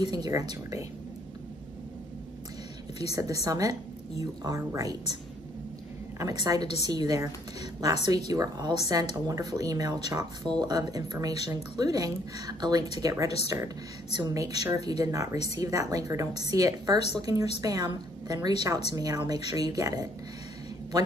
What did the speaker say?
You think your answer would be? If you said the summit, you are right. I'm excited to see you there. Last week, you were all sent a wonderful email chock full of information, including a link to get registered. So make sure if you did not receive that link or don't see it, first look in your spam, then reach out to me and I'll make sure you get it. Once